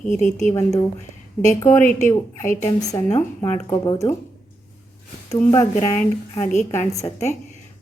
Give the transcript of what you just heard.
ಈ ರೀತಿ ಒಂದು ಡೆಕೋರೇಟಿವ್ ಐಟಮ್ಸನ್ನು ಮಾಡ್ಕೋಬೋದು. ತುಂಬ ಗ್ರ್ಯಾಂಡ್ ಆಗಿ ಕಾಣಿಸುತ್ತೆ.